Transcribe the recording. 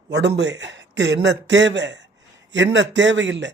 உடம்புக்கு என்ன தேவை, என்ன தேவையில்லை.